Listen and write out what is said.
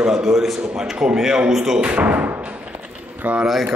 Jogadores, opa, de comer, Augusto. Caralho.